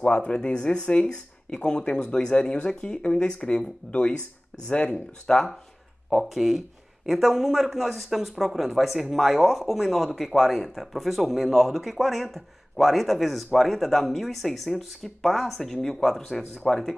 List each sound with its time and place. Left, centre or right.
0.0 s speech: left
5.2 s speech: centre
6.0 s speech: centre